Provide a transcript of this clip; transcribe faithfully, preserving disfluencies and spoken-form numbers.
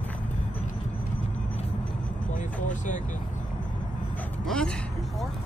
twenty-four seconds. What?